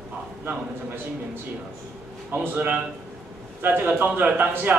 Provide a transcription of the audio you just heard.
啊，让我们整个心平气和。同时呢，在这个动作的当下。